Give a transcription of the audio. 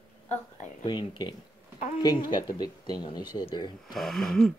Oh, I Queen, king. King's got the big thing on his head there. Tall thing.